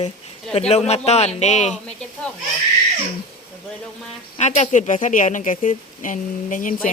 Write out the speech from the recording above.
เพิ่นลงมาต้อนเด้ แม่เจ็บท้องบ่ เพิ่นบ่ได้ลงมา อ้าว เจ้าขึ้นไปคราวเดียวนั่นก็คือ อันได้ยินเสียง